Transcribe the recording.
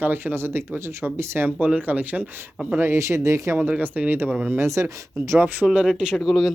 Collection আছে, দেখতে পাচ্ছেন সবই স্যাম্পলের কালেকশন। আপনারা এসে দেখে আমাদের কাছ থেকে নিতে পারবেন। মেন্সের ড্রপ শোল্ডারের টি শার্টগুলো কিন্তু।